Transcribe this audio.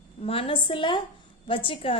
மனசில் வச்சுக்காத.